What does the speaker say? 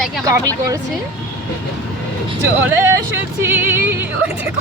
Copy করেছে। চলে এসেছি। ওই যে।